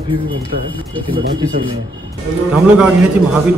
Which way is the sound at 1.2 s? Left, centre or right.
Right.